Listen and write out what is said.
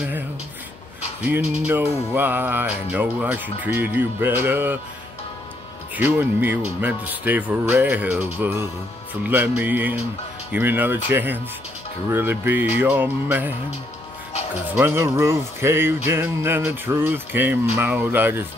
Else. You know I should treat you better, but you and me were meant to stay forever. So let me in, give me another chance to really be your man. 'Cause when the roof caved in and the truth came out, I just